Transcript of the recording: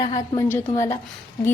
आहात म्हणजे तुम्हाला.